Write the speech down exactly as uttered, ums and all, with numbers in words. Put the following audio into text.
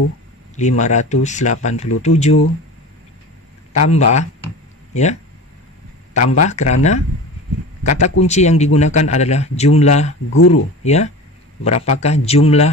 lima ratus lapan puluh tujuh tambah, ya, tambah kerana kata kunci yang digunakan adalah jumlah guru, ya. Berapakah jumlah